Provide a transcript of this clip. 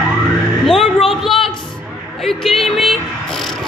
More Roblox? Are you kidding me?